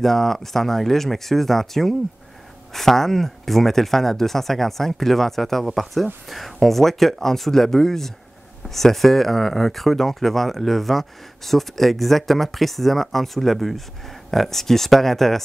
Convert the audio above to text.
C'est en anglais, je m'excuse, dans Tune, Fan, puis vous mettez le fan à 255, puis le ventilateur va partir. On voit qu'en dessous de la buse, ça fait un creux, donc le vent souffle exactement, précisément en dessous de la buse. Ce qui est super intéressant.